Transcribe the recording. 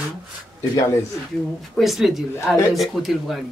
Epi alèz. Epi ou ekspedye l alèz kote l prale.